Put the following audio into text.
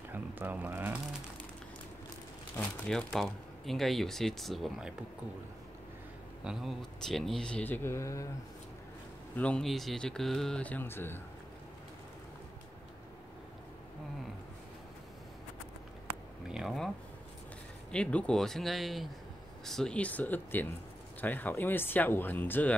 看到吗？哦，要包，应该有些纸我买不够了，然后剪一些这个，弄一些这个这样子，没有。诶，如果现在11、12点才好，因为下午很热啊。